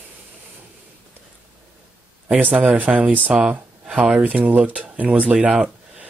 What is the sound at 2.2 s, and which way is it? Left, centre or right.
Speech, right.